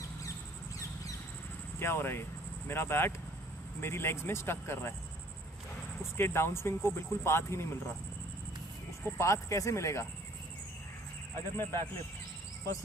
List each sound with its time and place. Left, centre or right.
1.8 s speech: left
6.1 s speech: left
9.2 s speech: left
11.5 s speech: left